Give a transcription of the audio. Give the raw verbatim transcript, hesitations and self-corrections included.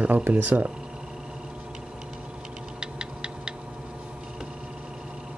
Open this up.